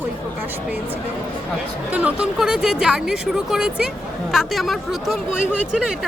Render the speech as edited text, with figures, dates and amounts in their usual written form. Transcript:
বই প্রকাশ পেয়েছিল। তো নতুন করে যে জার্নি শুরু করেছি তাতে আমার প্রথম বই হয়েছিল এটা।